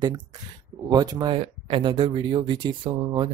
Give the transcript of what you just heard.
Then watch my another video which is on